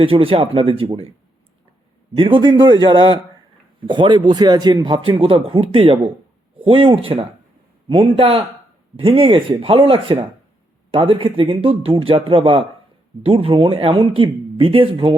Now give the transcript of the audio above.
চলেছে আপনাদের জীবনে। দীর্ঘদিন ধরে যারা ঘরে বসে আছেন, ভাবছেন কোথাও ঘুরতে যাব, হয়ে উঠছে না, মনটা ভেঙে গেছে, ভালো লাগছে না, তাদের ক্ষেত্রে কিন্তু দূরযাত্রা বা দূর ভ্রমণ, এমনকি বিদেশ ভ্রমণ।